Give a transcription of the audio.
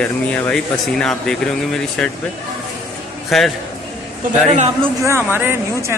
गर्मी है भाई, पसीना आप देख रहे होंगे मेरी शर्ट पे। खैर तो बहरहाल आप लोग जो है हमारे न्यू चैनल।